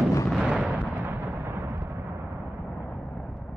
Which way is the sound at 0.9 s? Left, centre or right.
Right.